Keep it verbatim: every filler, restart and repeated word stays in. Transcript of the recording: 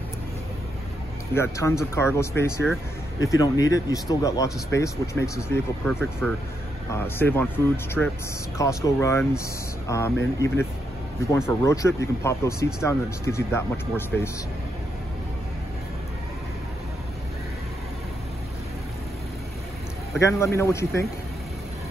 You got tons of cargo space here. If you don't need it, you still got lots of space, which makes this vehicle perfect for uh, Save on Foods trips, Costco runs, um, and even if you're going for a road trip, you can pop those seats down and it just gives you that much more space. Again, let me know what you think.